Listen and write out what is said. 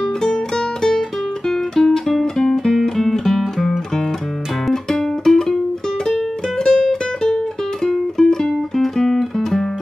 (no speech)